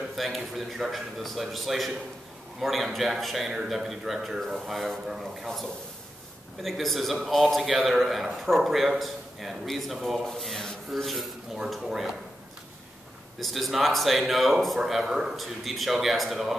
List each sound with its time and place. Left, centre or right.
0.1 s a man's voice: centre
13.4 s a man's voice: centre